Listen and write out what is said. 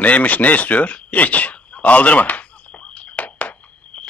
Neymiş, ne istiyor? Hiç, aldırma.